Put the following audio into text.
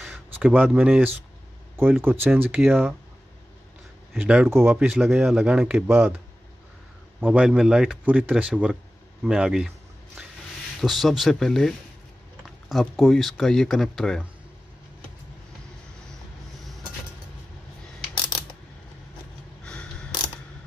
उसके बाद मैंने इस कॉइल को चेंज किया, इस डायोड को वापस लगाया। लगाने के बाद मोबाइल में लाइट पूरी तरह से वर्क में आ गई। तो सबसे पहले आपको इसका ये कनेक्टर है,